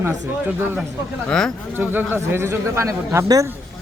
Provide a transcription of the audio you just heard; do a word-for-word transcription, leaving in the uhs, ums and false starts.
আছে, চোখ জ্বলতেছে। হ্যাঁ, চোখ জ্বলতেছে, এই যে চোখ দিয়ে পানি পড়ছে। আপনার?